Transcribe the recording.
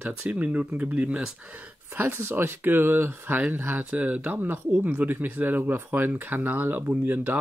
10 Minuten geblieben ist. Falls es euch gefallen hat, Daumen nach oben, würde ich mich sehr darüber freuen. Kanal abonnieren, da.